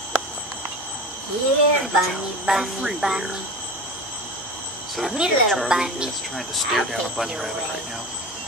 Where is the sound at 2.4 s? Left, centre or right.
Centre.